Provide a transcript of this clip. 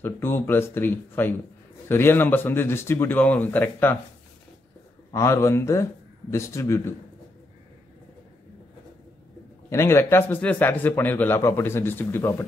So 2 plus 3 5. So real numbers வந்து டிஸ்ட்ரிபியூட்டிவாகவும் இருக்கும், கரெக்டாக? ஆர் வந்து டிஸ்ட்ரிபியூட்டிவ். ஏன்னா இங்கே வெக்டார் ஸ்பேஸ்லேயே சாட்டிஸ்ஃபை பண்ணியிருக்கோம் எல்லா ப்ராப்பர்ட்டிஸும், டிஸ்ட்ரிபியூட்டிவ் ப்ராப்பர்ட்டி.